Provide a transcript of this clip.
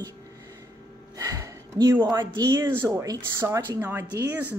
new ideas or exciting ideas.